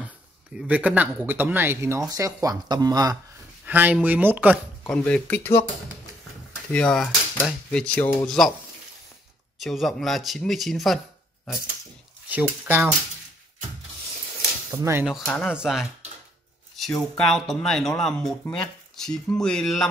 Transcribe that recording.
Về cân nặng của cái tấm này thì nó sẽ khoảng tầm 21 cân. Còn về kích thước thì đây, về chiều rộng là 99 phân. Đấy. Chiều cao tấm này nó khá là dài. Chiều cao tấm này nó là 1m95.